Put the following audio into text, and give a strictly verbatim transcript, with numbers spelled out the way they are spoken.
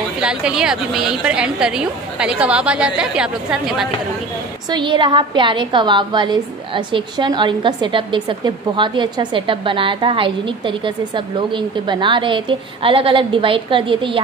फिलहाल के लिए अभी मैं यहीं पर एंड कर रही हूँ। पहले कबाब आ जाता है, फिर आप लोग के साथ मैं बातें करूँगी। सो, ये रहा प्यारे कबाब वाले सेक्शन और इनका सेटअप देख सकते हैं, बहुत ही अच्छा सेटअप बनाया था, हाइजीनिक तरीके से सब लोग इनके बना रहे थे, अलग अलग डिवाइड कर दिए थे।